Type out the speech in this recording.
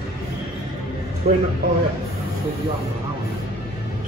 Bueno, oh yeah.